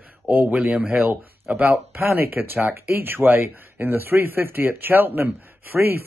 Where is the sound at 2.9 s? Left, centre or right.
Right.